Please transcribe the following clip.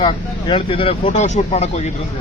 ಹೇಳ್ತಿದ್ರೆ photo shoot ಮಾಡಕ್ ಹೋಗಿದ್ರು ಅಂತ.